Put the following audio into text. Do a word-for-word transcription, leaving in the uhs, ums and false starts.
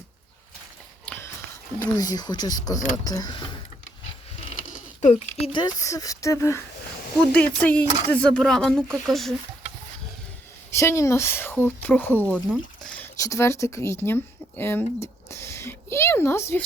Друзі, хочу сказати. Так, і де це в тебе? Куди це її ти забрав? А ну-ка кажи. Сьогодні у нас хо- прохолодно, четверте квітня. Ем, д- І у нас.